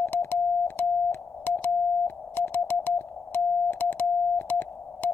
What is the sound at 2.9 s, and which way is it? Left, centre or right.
Music, left.